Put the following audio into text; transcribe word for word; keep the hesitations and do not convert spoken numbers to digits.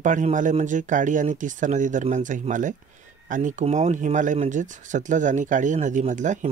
नेपाळ हिमालय म्हणजे काळी आणि तिस्ता नदी दरम्यानचा हिमालय आणि कुमाऊन हिमालय म्हणजेच सतलज आणि काळी नदीमधला हिमालय.